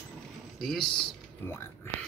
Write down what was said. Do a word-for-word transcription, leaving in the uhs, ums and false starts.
This one.